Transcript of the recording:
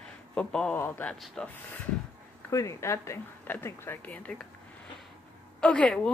Football, all that stuff. Including that thing. That thing's gigantic. Okay, well.